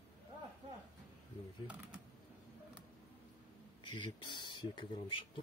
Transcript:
Мінекей, 172 грамм шығып тұр.